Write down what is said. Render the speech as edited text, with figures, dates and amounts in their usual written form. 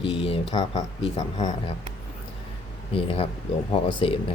ดีแนวท่าพระปี35นะครับ นี่นะครับ หลวงพ่อเกษมนะ